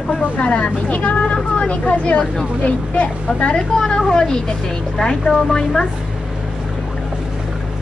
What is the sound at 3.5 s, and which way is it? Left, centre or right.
A woman's voice, centre.